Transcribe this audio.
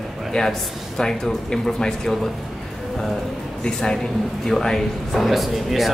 Yeah, just trying to improve my skill about designing UI. Yeah.